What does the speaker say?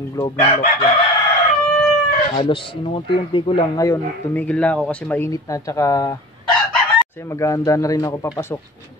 Loob ng lock yan. Halos inuunti-unti ko lang ngayon, tumigil na ako kasi mainit na, tsaka kasi maghahanda na rin ako papasok.